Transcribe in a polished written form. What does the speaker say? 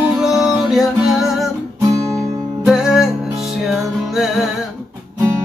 Gloria desciende.